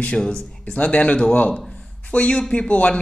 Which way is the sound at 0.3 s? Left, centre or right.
Left.